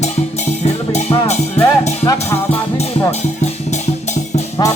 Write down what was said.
ศิลปินมากและนักข่าวมาที่นี่หมด